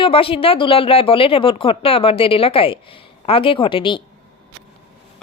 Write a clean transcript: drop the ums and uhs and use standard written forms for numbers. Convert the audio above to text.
বাসিন্দা দুলাল রায় বলেন, এমন ঘটনা আমাদের এলাকায় আগে ঘটেনি।